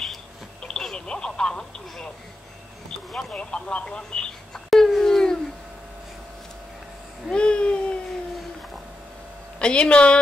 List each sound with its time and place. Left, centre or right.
0.6 s telephone: centre
2.9 s a sound: centre
3.3 s speech: centre
4.6 s wail: centre
7.2 s a sound: centre
9.6 s a woman's voice: centre